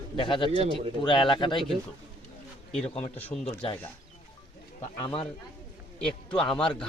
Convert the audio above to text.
দেখা যাচ্ছে ঠিক পুরো এলাকাটাই কিন্তু এরকম একটা সুন্দর জায়গা। তো আমার একটু আমার।